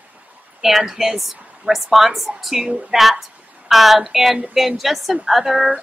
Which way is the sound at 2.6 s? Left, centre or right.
Right.